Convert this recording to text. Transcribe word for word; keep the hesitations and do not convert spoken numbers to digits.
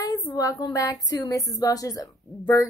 Guys, welcome back to Missus Welsh's